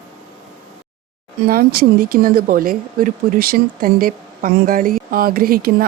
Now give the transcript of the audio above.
നാം ചിന്തിക്കുന്നത് പോലെ ഒരു പുരുഷൻ തന്റെ പങ്കാളി ആഗ്രഹിക്കുന്ന.